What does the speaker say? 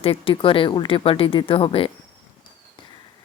একটি করে উল্টে পাল্টে দিতে হবে।